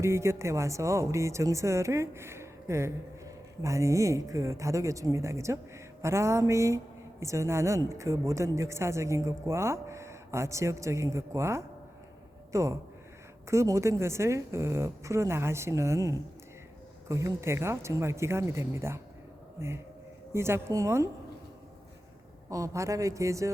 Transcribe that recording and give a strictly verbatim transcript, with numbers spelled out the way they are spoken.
우리 곁에 와서 우리 정서를 많이 그 다독여 줍니다. 그죠? 바람이 전하는 그 모든 역사적인 것과 아, 지역적인 것과 또 그 모든 것을 그 풀어나가시는 그 형태가 정말 기감이 됩니다. 네. 이 작품은 어, 바람의 계절.